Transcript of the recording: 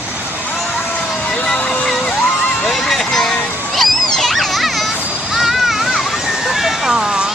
Hello! Aw.